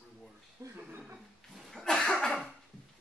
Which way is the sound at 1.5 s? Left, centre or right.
Centre.